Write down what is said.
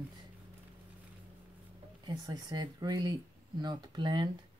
As I said, really not planned.